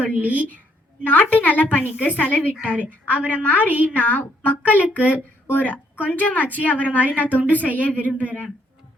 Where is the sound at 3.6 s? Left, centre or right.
Right.